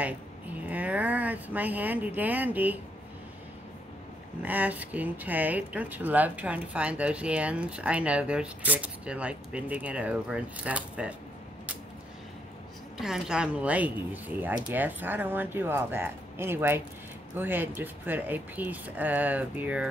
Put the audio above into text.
Here is my handy dandy masking tape. Don't you love trying to find those ends? I know there's tricks to like bending it over and stuff, but sometimes I'm lazy, I guess. I don't want to do all that. Anyway, go ahead and just put a piece of your